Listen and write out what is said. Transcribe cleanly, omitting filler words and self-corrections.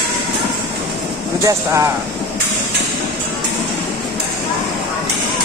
గుద్దేస్తా.